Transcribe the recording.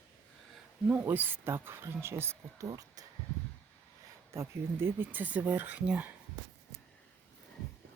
Ну, ось так, Франческо торт. Так, він дивиться зверхньо.